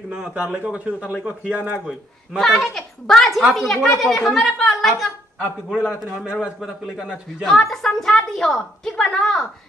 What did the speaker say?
ना तार लइका के छू तार लइका खिया ना गइल माता। काहे के बाजी भी आपके गोड़े का जाने पड़तनी, हमारा पर लइका। आपके गोड़े लागत नहीं, हमर मेहरबान के बाद आपके लइका ना छुई जाए। हां, तो समझा दी हो, ठीक बा ना?